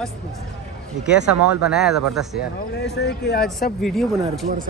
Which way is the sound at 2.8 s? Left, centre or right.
Left.